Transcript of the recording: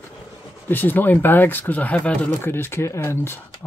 This is not in bags because I have had a look at this kit and